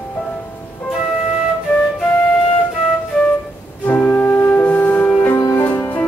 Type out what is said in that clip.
(no speech)